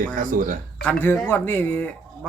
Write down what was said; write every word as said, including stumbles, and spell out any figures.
ค่าสูตรอ่ะ คันถืองวดนี้นี่